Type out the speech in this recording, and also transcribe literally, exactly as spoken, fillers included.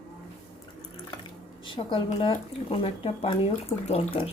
সকালবেলা এরকম একটা পানীয় খুব দরকার।